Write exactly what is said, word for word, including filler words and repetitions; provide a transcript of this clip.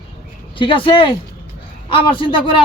ঠিক আছে, আমার চিন্তা করে।